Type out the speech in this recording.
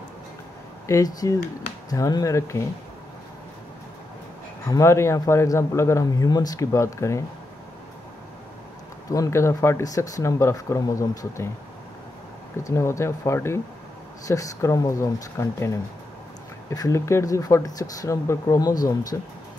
एक चीज़ ध्यान में रखें, हमारे यहाँ फॉर एग्जांपल अगर हम ह्यूमंस की बात करें तो उनके अंदर 46 number of chromosomes होते हैं। कितने होते हैं? 46 chromosomes containing. If you look at the 46 number chromosomes,